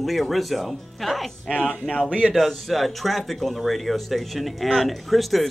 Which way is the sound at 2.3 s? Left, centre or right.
Centre.